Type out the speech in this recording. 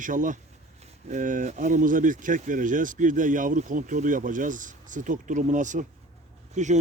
İnşallah arımıza bir kek vereceğiz. Bir de yavru kontrolü yapacağız. Stok durumu nasıl? Kış.